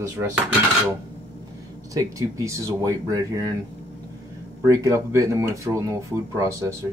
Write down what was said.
This recipe, so let's take two pieces of white bread here and break it up a bit, and then I'm going to throw it in the little food processor.